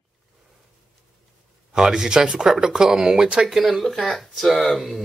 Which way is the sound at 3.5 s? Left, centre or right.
Centre.